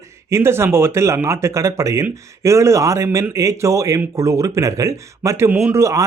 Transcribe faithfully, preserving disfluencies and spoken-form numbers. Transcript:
இந்த சம்பவத்தில் அந்நாட்டு கடற்படையின் ஏழு ஆர்எம்என் எச்ஓஎம் குழு உறுப்பினர்கள் மற்றும் மூன்று.